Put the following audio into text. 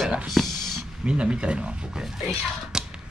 みんな見たいのはここやな。よいしょ。